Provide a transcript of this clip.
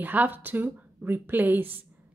Have to replace.